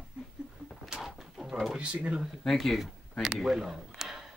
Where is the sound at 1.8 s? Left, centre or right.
Right.